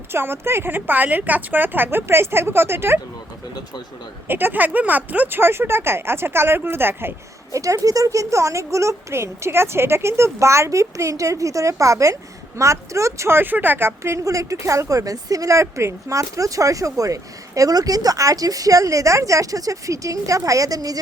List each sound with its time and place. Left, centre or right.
0.1 s a woman's voice: right
4.3 s speech: right
5.4 s a woman's voice: right
7.5 s speech: right